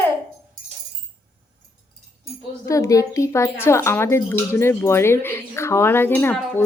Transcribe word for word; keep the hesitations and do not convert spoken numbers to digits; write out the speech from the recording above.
তো দেখতেই পাচ্ছ, আমাদের দুজনের বরের খাওয়ার আগে না।